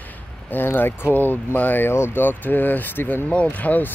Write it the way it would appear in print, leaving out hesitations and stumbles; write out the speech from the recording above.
And I called my old doctor, Stephen Malthouse,